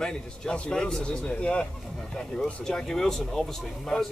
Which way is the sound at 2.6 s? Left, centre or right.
Centre.